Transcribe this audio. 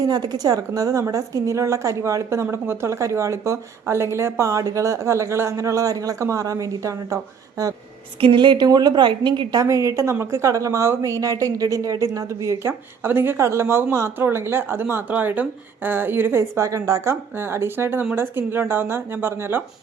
ഇതിനകത്തേക്ക് ചേർക്കുന്നത് നമ്മുടെ സ്കിന്നിലുള്ള കരിവാളിപ്പ്, നമ്മുടെ മുഖത്തുള്ള കരിവാളിപ്പ് അല്ലെങ്കിൽ പാടുകൾ, കലകൾ, അങ്ങനെയുള്ള കാര്യങ്ങളൊക്കെ മാറാൻ വേണ്ടിയിട്ടാണ് കേട്ടോ. സ്കിന്നിൽ ഏറ്റവും കൂടുതൽ ബ്രൈറ്റനിങ് കിട്ടാൻ വേണ്ടിയിട്ട് നമുക്ക് കടലമാവ് മെയിനായിട്ട് ഇൻഗ്രീഡിയൻ്റ് ആയിട്ട് ഇതിനകത്ത് ഉപയോഗിക്കാം. അപ്പോൾ നിങ്ങൾക്ക് കടലമാവ് മാത്രം ഉള്ളെങ്കിൽ അത് മാത്രമായിട്ടും ഈ ഒരു ഫേസ് പാക്ക് ഉണ്ടാക്കാം. അഡീഷണൽ ആയിട്ട് നമ്മുടെ സ്കിന്നിലുണ്ടാകുന്ന, ഞാൻ പറഞ്ഞല്ലോ,